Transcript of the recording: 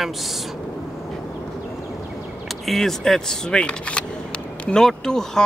Is its weight. Not too